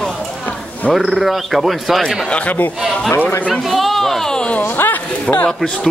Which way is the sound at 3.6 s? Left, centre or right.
Centre.